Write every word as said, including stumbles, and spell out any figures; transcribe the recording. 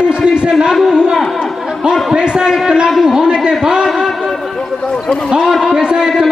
उस दिन से लागू हुआ और पेसा एक्ट लागू होने के बाद और पेसा एक्ट।